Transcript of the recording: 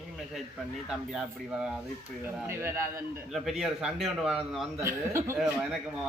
Message பண்ணி தம்பி அப்படி வராது இப்படி வராது. வராதுன்று. இதுல பெரிய ஒரு சண்டை ஒன்று வந்தது. எனக்கும்.